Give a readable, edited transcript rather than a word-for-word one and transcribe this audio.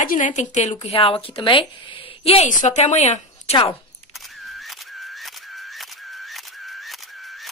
Né? Tem que ter look real aqui também. E é isso, até amanhã. Tchau!